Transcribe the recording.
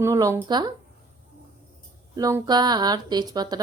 লঙ্কা আর তেজপাতাটা।